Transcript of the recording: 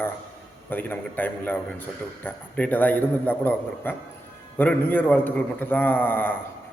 இப்போதைக்கு நமக்கு டைம் இல்லை அப்படின்னு சொல்லிட்டு விட்டேன். அப்டேட் ஏதாவது இருந்திருந்தால் கூட வந்திருப்பேன். வெறும் நியூ இயர் வாழ்த்துக்கள் மட்டும்தான்.